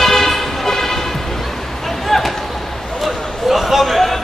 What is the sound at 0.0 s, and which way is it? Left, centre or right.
Vehicle, centre.